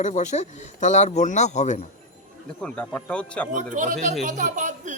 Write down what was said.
বসে তাহলে আর বন্যা হবে না। দেখুন, ব্যাপারটা হচ্ছে আপনাদের বসে।